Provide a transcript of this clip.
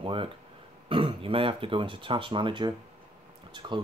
Work. You may have to go into Task Manager to close.